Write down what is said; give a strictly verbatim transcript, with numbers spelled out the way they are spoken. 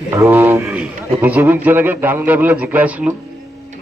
আৰু বিজেপিক যেনেকৈ গান গাই পেলাই জিকাইছিলোঁ।